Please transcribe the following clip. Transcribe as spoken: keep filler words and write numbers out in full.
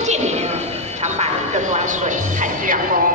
进行参拜各端水，开始讲。